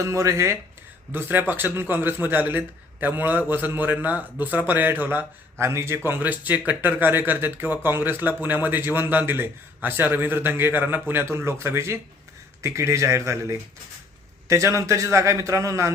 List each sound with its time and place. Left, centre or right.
0.0 s a man's voice: right
5.5 s a man's voice: right